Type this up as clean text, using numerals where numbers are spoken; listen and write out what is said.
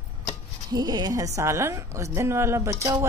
ये है सालन, उस दिन वाला बचा हुआ।